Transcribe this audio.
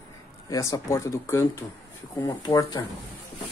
Essa porta do canto ficou uma porta.